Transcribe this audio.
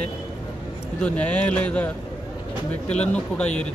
ಇದು ನ್ಯಾಯಾಲಯದ ಮೆಟ್ಟಿಲನ್ನು ಕೂಡ ಏರಿದೆ.